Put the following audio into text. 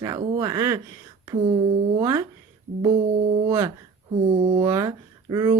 ระอัว ผัว บัว หัว ร